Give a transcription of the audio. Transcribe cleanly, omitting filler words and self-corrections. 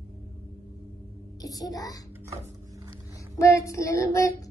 You see that? But it's a little bit.